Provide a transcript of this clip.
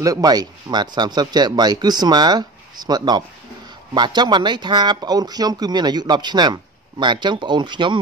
លើ3បាទ30ចែក3គឺស្មើ10បាទអញ្ចឹងបានន័យថាប្អូនខ្ញុំគឺមានអាយុ10ឆ្នាំបាទអញ្ចឹងប្អូនខ្ញុំ។